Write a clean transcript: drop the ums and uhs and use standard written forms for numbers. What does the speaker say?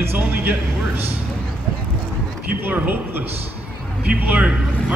It's only getting worse. People are hopeless. People are